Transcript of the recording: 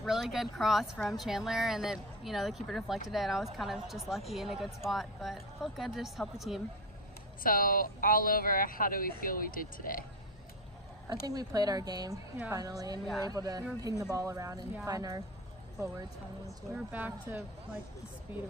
Really good cross from Chandler, and then, you know, the keeper deflected it. I was kind of just lucky in a good spot, but it felt good to just help the team. So all over, how do we feel we did today? I think we played our game finally, and we were able to ping the ball around and find our forwards finally. We were back to like the speed of